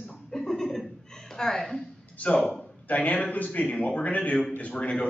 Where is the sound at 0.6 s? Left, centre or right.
Centre.